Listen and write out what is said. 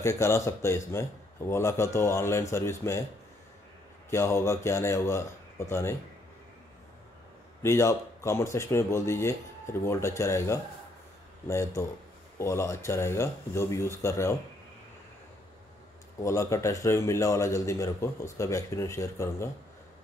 के करा सकता है इसमें। ओला का तो ऑनलाइन सर्विस में क्या होगा क्या नहीं होगा पता नहीं। प्लीज़ आप कमेंट सेक्शन में बोल दीजिए रिवोल्ट अच्छा रहेगा, नहीं तो ओला अच्छा रहेगा, जो भी यूज़ कर रहे हो। ओला का टेस्ट ड्राइव मिलने वाला जल्दी मेरे को, उसका भी एक्सपीरियंस शेयर करूँगा।